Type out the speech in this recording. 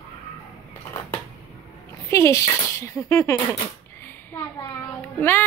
Fish. Bye-bye. Bye.